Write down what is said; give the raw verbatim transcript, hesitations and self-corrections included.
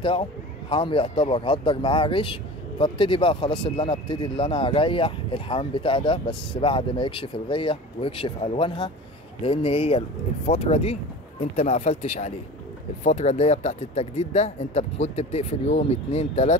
بتاعه، حمام يعتبر هدر معاه ريش. فابتدي بقى خلاص اللي أنا ابتدي اللي أنا أريح الحمام بتاعي ده، بس بعد ما يكشف الغيه ويكشف ألوانها، لأن هي الفترة دي انت ما قفلتش عليه. الفترة اللي هي بتاعت التجديد ده انت كنت بتقفل يوم اتنين تلاتة.